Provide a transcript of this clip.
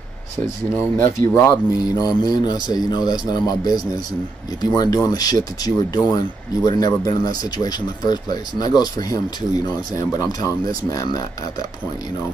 Says, you know, nephew robbed me, you know what I mean? I say, you know, that's none of my business. And if you weren't doing the shit that you were doing, you would have never been in that situation in the first place. And that goes for him too, you know what I'm saying? But I'm telling this man that at that point, you know.